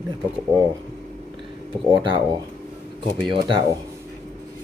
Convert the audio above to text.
ပကအီၣ်တၢ်အီၣ် ကီၢ်ပယီၤတၢ်အီၣ်။